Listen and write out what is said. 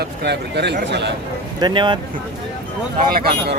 Subscribe करेल तुम्हाला. धन्यवाद. चांगलं काम करू.